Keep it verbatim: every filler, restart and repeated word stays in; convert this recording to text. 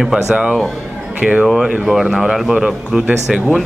Pasado quedó el gobernador Álvaro Cruz de segundo.